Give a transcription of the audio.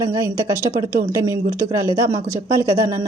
ఇంత కష్టపడుతూ ఉంటే మేము గుర్తుకు రాలేదా? మాకు చెప్పాలి కదా నన్ను.